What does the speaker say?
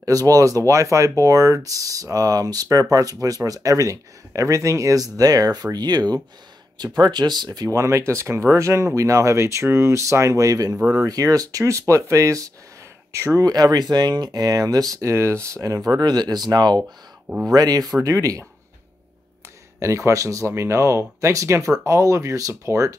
As well as the Wi-Fi boards, spare parts, replacement parts, everything. Everything is there for you to purchase. If you want to make this conversion, we now have a true sine wave inverter here. It's true split phase, true everything, and this is an inverter that is now ready for duty. Any questions, let me know. Thanks again for all of your support.